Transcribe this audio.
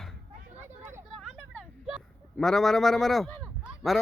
মারো মারো মারো মারো।